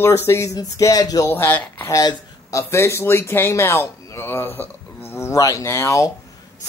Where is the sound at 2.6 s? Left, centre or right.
Left.